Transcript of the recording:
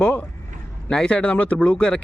അപ്പോൾ നൈസായിട്ട് നമ്മൾ ത്രിബിൾ ഹുക്ക് ഇറക്കി.